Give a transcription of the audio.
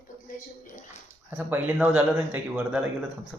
असं पहिले नाव झालं नाही की वर्धाला गेलो थम्सअप.